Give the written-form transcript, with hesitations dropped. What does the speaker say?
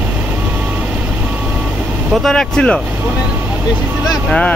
কত রাখছিল? বেশি ছিল। হ্যাঁ।